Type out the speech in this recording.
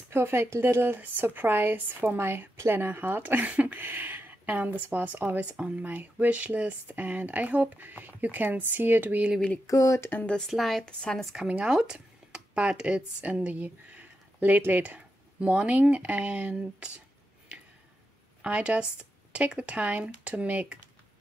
Perfect little surprise for my planner heart. And this was always on my wish list, and I hope you can see it really, really good in this light. The sun is coming out, but it's in the late, late morning, and I just take the time to make